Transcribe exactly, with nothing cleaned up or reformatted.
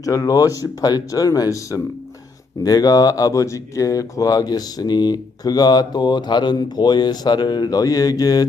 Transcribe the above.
절로 십팔 절 말씀. 내가 아버지께 구하겠으니 그가 또 다른 보혜사를 너희에게.